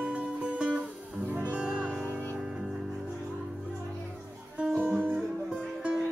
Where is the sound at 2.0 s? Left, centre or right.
Left.